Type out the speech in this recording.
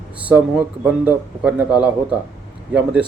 सामूहिक बंद पुकारण्यात आला होता. यामध्ये.